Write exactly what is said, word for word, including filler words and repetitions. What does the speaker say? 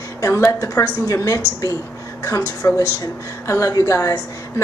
And let the person you're meant to be come to fruition. I love you guys. And